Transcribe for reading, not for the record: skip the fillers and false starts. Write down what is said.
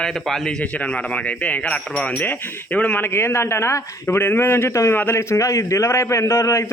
అయితే పాలు తీసేసారు అనమాట. మనకైతే ఇంకా అట్టర్ బాగుంది. ఇప్పుడు మనకి ఏంటంటేనా, ఇప్పుడు 8 నుంచి 9 మధ్యలో ఇస్తుంది కదా, ఇది డెలివరీ అయిపోయి ఎన్ని రోజులు?